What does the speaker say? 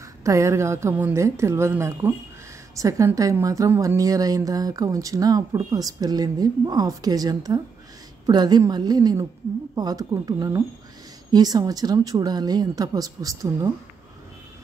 తయారు కాకముందే తెలియదు నాకు. సెకండ్ టైం మాత్రం 1 ఇయర్ అయిన దాకా ఉంచిన, అప్పుడు పసుపు వెళ్ళింది హాఫ్ కేజీ అంతా. ఇప్పుడు అది మళ్ళీ నేను పాతుకుంటున్నాను. ఈ సంవత్సరం చూడాలి ఎంత పసుపు వస్తుందో.